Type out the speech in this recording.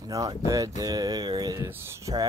Not good. There is trash.